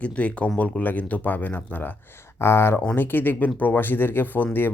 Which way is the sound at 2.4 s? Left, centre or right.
Left.